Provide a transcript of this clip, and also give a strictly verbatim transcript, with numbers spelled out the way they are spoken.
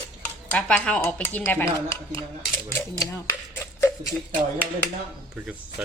ไปไปเฮาออกไปกินได้ปะ กินเอานะกินเอานะ กินอยู่เนาะ ติดต่อเยอะเลยพี่น้อง Porque.